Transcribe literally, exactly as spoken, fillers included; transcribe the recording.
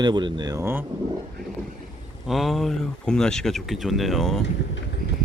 해버렸네요. 아유, 봄 날씨가 좋긴 좋네요.